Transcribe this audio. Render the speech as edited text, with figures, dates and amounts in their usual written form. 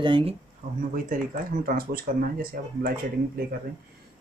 जाएंगे। अब हमें वही तरीका है, हम ट्रांसपोज करना है। जैसे अब हम लाइव सेटिंग में प्ले कर रहे हैं।